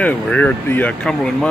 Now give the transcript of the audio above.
We're here at the Cumberland